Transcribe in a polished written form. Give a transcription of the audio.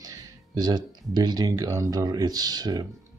That building under its.